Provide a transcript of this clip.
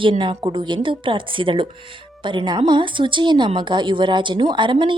ಕೊಡು ಎಂದು ಪ್ರಾರ್ಥಿಸಿದಳು. ಪರಿಣಾಮ ಸುಜಯನ ಮಗ ಯುವರಾಜನು ಅರಮನೆಯ.